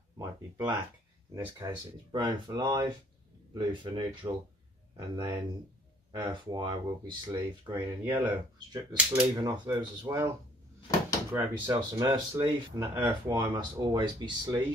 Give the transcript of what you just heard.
might be black. In this case it's brown for live, blue for neutral, and then earth wire will be sleeved green and yellow. Strip the sleeving off those as well. Grab yourself some earth sleeve, and that earth wire must always be sleeved.